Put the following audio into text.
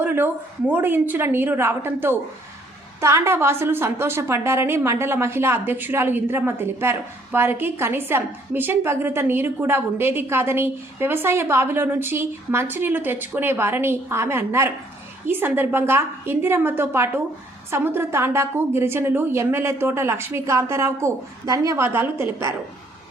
బోరులో 3 ఇంచుల నీరు రావడంతో తాండావాసులు సంతోషపడ్డారని మండల మహిళా అధ్యక్షురాలు ఇందిరమ్మ తెలిపారు. వారికి కనీసం మిషన్ భగీరథ నీరు కూడా ఉండేది కాదని, వ్యవసాయ బావిలో నుంచి మంచినీళ్లు తెచ్చుకునేవారని ఆమె అన్నారు. ఈ సందర్భంగా ఇందిరమ్మతో పాటు సముద్ర తాండాకు గిరిజనులు ఎమ్మెల్యే తోట లక్ష్మీకాంతారావుకు ధన్యవాదాలు తెలిపారు.